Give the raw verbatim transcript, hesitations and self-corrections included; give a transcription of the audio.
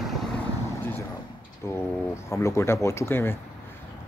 जी जनाब, तो हम लोग क्वेटा पहुंच चुके हैं।